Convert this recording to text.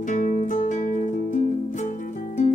(no speech)